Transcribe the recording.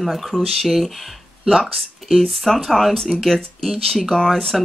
My crochet locks is sometimes it gets itchy, guys.